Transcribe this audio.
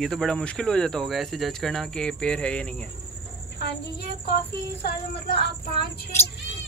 ये तो बड़ा मुश्किल हो जाता होगा ऐसे जज करना कि पेयर है या नहीं है। हाँ जी, ये काफ़ी सारे मतलब आप 5-6।